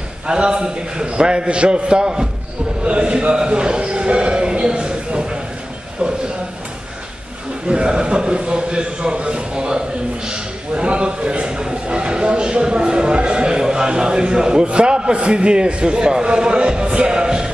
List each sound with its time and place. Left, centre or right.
0.3 s a man's voice: right
2.8 s a sound: right
7.6 s a man's voice: right